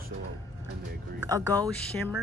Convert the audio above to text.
A gold shimmer.